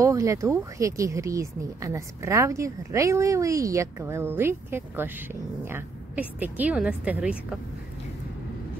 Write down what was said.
Погляд, ух, який грізний, а насправді грайливий, як велике кошеня. Ось такий у нас тигрисько.